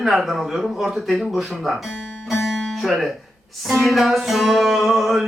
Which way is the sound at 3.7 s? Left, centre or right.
Centre.